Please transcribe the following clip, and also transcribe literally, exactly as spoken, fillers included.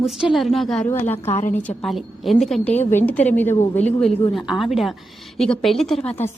ముష్టల అరుణ గారు అలా కారని చెప్పాలి. ఎందుకంటే వెండి తెర మీద ఓ వెలుగు వెలుగున ఆవిడ ఇక పెళ్లి తర్వాత.